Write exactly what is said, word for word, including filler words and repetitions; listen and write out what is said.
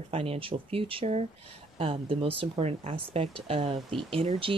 Financial future. Um, the most important aspect of the energy.